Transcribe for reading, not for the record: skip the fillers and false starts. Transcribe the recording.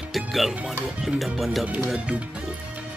Tegal manuk enda bandap ngena duku.